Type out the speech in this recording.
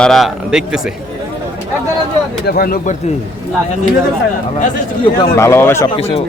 তারা দেখতেছে ভালোভাবে সবকিছু।